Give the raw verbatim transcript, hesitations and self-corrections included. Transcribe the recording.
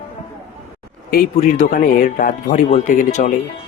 এই পুরীর দোকানের রাতভরই বলতে গেলে চলে।